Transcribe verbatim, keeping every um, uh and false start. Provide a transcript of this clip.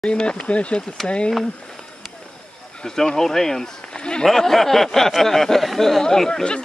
Agreement to finish it the same. Just don't hold hands. Just